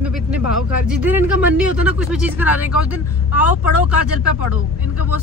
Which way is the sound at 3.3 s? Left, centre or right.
Left.